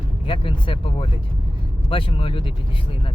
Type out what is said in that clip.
Як він це поводить? Бачимо, люди підійшли на